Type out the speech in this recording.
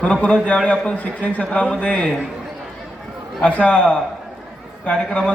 खरोखरच ज्यावेळी आपण शिक्षण क्षेत्रामध्ये अशा कार्यक्रमांचा.